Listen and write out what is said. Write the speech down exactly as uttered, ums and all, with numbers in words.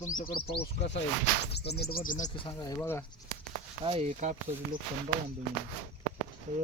तुमच्याकडे पाऊस कसा आहे कमेंटमध्ये नक्की सांगा. हे बघा काय आहे कापसाचे नुकसान बघा ना तुम्ही. सगळं.